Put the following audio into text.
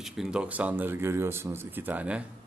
3090'ları görüyorsunuz, iki tane.